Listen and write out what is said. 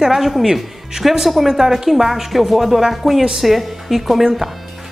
Interaja comigo. Escreva seu comentário aqui embaixo que eu vou adorar conhecer e comentar.